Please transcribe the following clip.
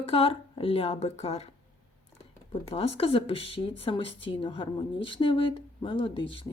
Бекар, ля бекар. Будь ласка, запишіть самостійно гармонічний вид, мелодичний.